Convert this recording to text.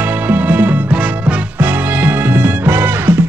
(no speech)